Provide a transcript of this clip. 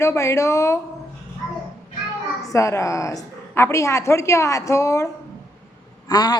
બૈડો. સરસ. આપણી હાથોડ કયો? હાથોડ. હા.